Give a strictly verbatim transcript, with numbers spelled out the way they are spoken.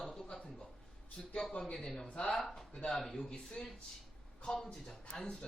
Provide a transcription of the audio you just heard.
똑같은 거. 주격 관계 대명사, 그 다음에 여기 수일치, comes죠. 단수죠.